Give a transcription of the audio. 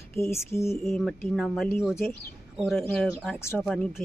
कि इसकी मिट्टी नम वाली हो जाए और एक्स्ट्रा पानी।